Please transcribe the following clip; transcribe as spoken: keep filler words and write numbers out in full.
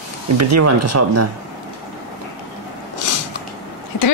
Ipiti wan ka sop na.